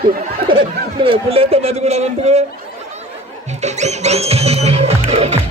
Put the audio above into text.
నువ్వు ఎప్పుడు లేస్తే మంచిగా ఎందుకు?